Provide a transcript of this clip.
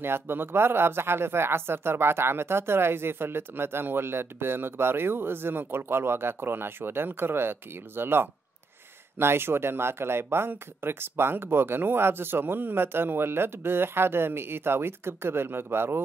ምክንያት ብምግባር ኣብ ዝሓለፈ 14 ዓመታት ተራእዩ ዘይፈልጥ መጠን ወለድ ብምግባሩ እዩ እዚ ምንቁልቋል ዋጋ ክሮና ሽወደን ክረአ ክኢሉ ዘሎ። ናይ ሽወደን ማእከላይ ባንክ ሪክስ ባንክ ብወገኑ ኣብዚ ሰሙን መጠን ወለድ ብ1% ክብ ክብል ምግባሩ።